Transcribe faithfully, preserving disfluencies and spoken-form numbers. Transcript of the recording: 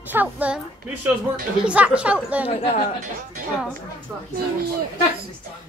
Cheltenham. Misha's working. Is that Cheltenham? Like that. Oh. Maybe it's.